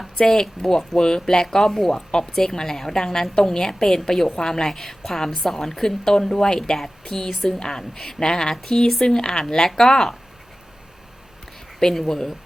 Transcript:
Subject บวก verb และก็บวก object มาแล้ว ดังนั้นตรงนี้เป็นประโยคความอะไร ความซ้อนขึ้นต้นด้วย that ที่ซึ่งอันนะคะที่ซึ่งอันและก็ เป็น verb.